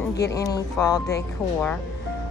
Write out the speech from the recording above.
Didn't get any fall decor.